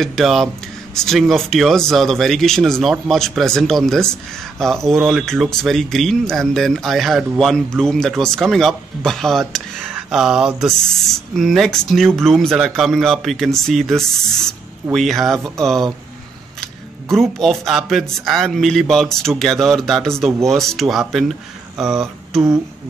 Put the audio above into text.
String of tears. The variegation is not much present on this. Overall it looks very green, and then I had one bloom that was coming up, but the next new blooms that are coming up, you can see this, we have a group of aphids and mealybugs together. That is the worst to happen to